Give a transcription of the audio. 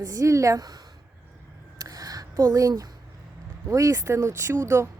Зілля, полинь, воістину чудо.